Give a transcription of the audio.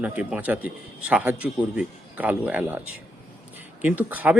আপনাকে বাঁচাতে সাহায্য করবে কালো এলাচ। কিন্তু খাবে।